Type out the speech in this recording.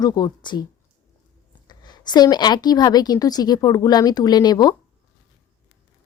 করছি। সেম একইভাবে কিন্তু চিকে ফোড়গুলো আমি তুলে নেব।